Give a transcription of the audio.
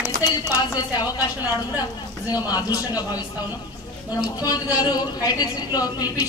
Message pass చేసే అవకాశం రావడం కూడా నిజంగా మా అదృష్టంగా భావిస్తా ఉన్నాం. మన ముఖ్యమంత్రి గారు హైటెక్ సిటీలో పిలిపించి.